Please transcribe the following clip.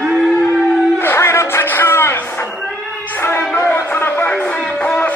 Freedom to choose. Say no to the vaccine.